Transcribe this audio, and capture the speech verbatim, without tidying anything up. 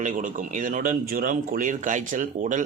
கொடுக்கும். இதனுடன் ஜுரம், குளிர், காய்ச்சல், உடல்.